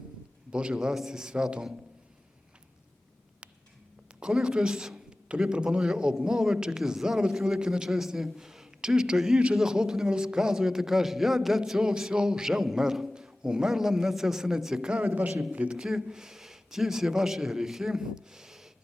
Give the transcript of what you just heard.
Божій ласці, святом. Коли хтось тобі пропонує обмови чи якісь заробітки великі нечесні, чи що інше захопленням розказує, ти кажеш: "Я для цього всього вже вмер. Умерла, мене це все не цікавить, ваші плітки, ті всі ваші гріхи".